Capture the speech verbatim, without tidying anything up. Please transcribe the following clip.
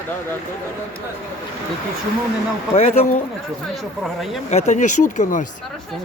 Тільки чому не навпаки Поэтому- рахуночок? Ми що, програємо? Это не шутка, Настя.